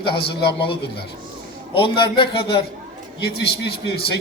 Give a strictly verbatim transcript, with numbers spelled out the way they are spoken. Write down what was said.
Hazırlanmalıdırlar. Onlar ne kadar yetişmiş bir